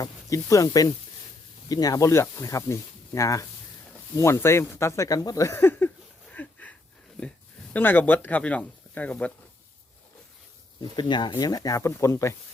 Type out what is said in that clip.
ครับกินเฟืองเป็น กินหญ้าบ่เลือกนะครับ นี่หญ้า ม่วนใส่ตัดใส่กันหมดเลย นี่ข้างในกับเบิดครับพี่น้องข้างในกับเบิด นี่เป็นหญ้าอย่างนี้นะหญ้าปนๆไป